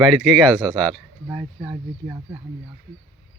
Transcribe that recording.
বাড়িতে কে কে আছে স্যার? বাড়িতে চার বেটি আছে, আমি আছি।